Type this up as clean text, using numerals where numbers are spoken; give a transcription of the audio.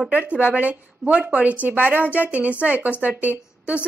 Voter ଥିବାବେଳେ vote ପଡ଼ିଛି 12,371ଟି।